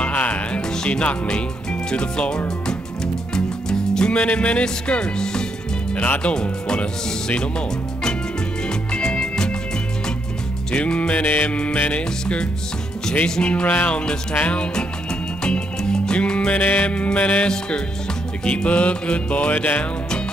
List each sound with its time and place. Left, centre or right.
0.0 s music: left
5.9 s music: left
6.3 s speech: centre
8.6 s music: centre
10.7 s music: centre